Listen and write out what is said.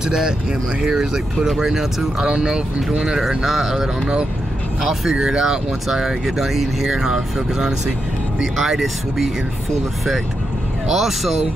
To that, and my hair is like put up right now too. I don't know if I'm doing it or not. I really don't know. I'll figure it out once I get done eating here and how I feel, because honestly, the itis will be in full effect. Also,